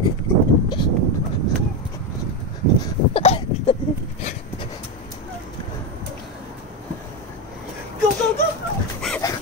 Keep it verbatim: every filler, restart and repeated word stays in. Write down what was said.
Go, go, go, go!